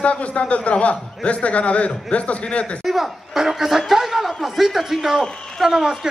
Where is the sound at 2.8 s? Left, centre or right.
Centre.